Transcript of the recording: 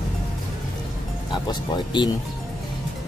Tapos 14.